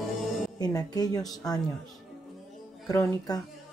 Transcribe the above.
En aquellos años. Crónica.